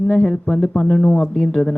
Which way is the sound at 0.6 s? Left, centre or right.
Centre.